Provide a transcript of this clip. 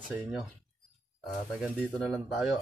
Sa inyo. At hanggang dito na lang tayo.